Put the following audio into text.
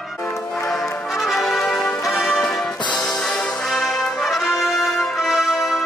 (no speech)